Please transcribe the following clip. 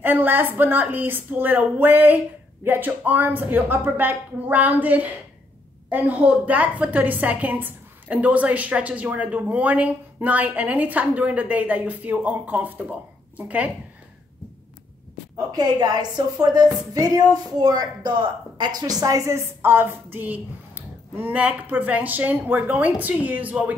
And last but not least, pull it away. Get your arms, your upper back rounded, and hold that for 30 seconds. And those are your stretches you want to do morning, night, and anytime during the day that you feel uncomfortable, okay? Okay, guys, so for this video for the exercises of the neck prevention, we're going to use what we